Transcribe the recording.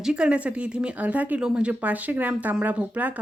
भाजी करण्यासाठी इथे मी अर्धा किलो म्हणजे 500 ग्रॅम तांबडा भोपळा.